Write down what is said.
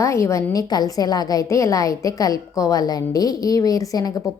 ఇవన్నీ కలిసేలాగా అయితే ఇలా అయితే కలుపుకోవాలండి. ఈ వేరుశనగ పప్పు.